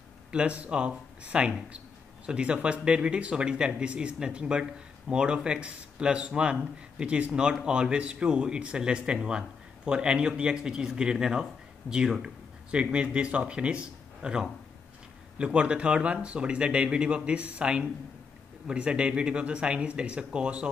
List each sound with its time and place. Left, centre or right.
0.3 s speech: centre